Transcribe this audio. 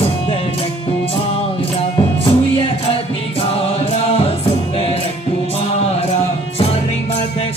சுந்தர குமாரா சுய அதிகாரா சுந்தர குமாரா மறைமத.